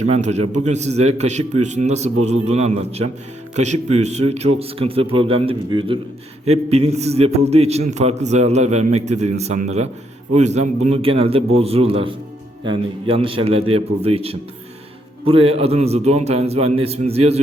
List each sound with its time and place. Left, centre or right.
0.1 s a man's voice: right